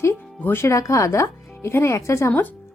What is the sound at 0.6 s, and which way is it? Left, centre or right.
Speech, left.